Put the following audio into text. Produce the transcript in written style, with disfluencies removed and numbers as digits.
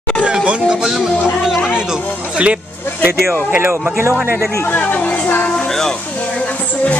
Cellphone, kapal naman. Kapal naman ito. Flip video. Hello. Mag-hello ka na, dali. Hello.